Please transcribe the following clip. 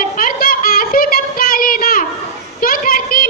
पर तो आंसू टपका लेना, जो धरती।